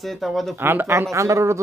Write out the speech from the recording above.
তারপরে আন্ডারওয়্যার।